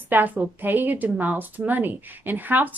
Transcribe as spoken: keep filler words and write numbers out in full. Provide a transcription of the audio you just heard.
that will pay you the most money and how